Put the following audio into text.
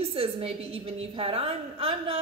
Maybe even you've had. I'm not.